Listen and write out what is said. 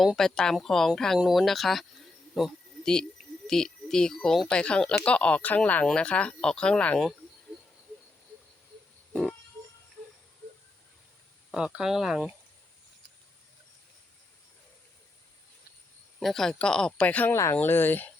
งไปตามคลองทางนู้นนะคะ หนูตีโค้งไปข้างแล้วก็ออกข้างหลังนะคะ ออกข้างหลัง ออกข้างหลัง เนี่ยค่ะก็ออกไปข้างหลังเลย